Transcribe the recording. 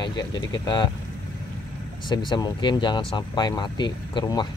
Aja. Jadi kita sebisa mungkin jangan sampai mati ke rumah.